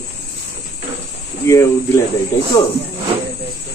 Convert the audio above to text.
ইয়ে দিলে দেয়, তাই তো?